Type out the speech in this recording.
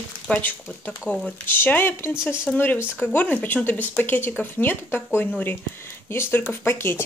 Пачку вот такого вот чая принцесса Нури высокогорный. Почему-то без пакетиков нету такой Нури. Есть только в пакете.